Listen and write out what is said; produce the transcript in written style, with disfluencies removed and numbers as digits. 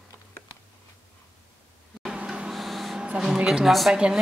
Is that when you get to walk back in